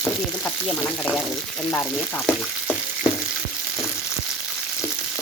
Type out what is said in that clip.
இது எதுவும் பத்தியமெல்லாம் கிடையாது, எல்லாருமே சாப்பிடலாம்.